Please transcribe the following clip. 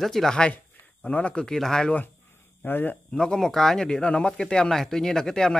Rất chi là hay, và nó là cực kỳ là hay luôn. Đấy, nó có một cái nhược điểm là nó mất cái tem này, tuy nhiên là cái tem này.